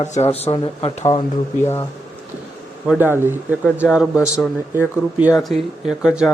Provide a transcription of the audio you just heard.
458 રૂપિયા. વડાલી 1201 રૂપિયાથી 1000.